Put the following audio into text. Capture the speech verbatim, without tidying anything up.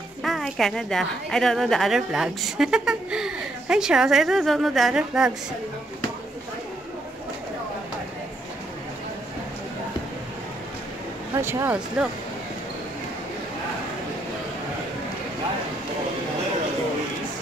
Hi, Canada. I don't know the other flags. Hi, Charles. I don't know the other flags. Oh, Charles, look.